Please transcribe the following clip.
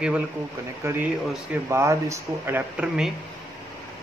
Cable को connect करिए और उसके बाद इसको अडेप्टर में।